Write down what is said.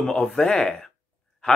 Of there.